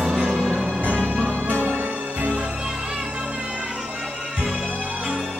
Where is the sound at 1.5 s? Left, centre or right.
Right.